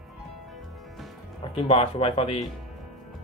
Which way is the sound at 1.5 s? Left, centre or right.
Centre.